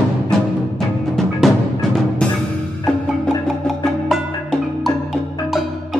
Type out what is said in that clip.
(no speech)